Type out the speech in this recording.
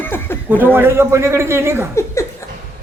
कुठं वाड्याच्या पलीकडे गेली का?